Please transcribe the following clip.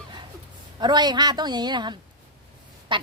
อร่อยค่ะต้องอย่างนี้นะครับ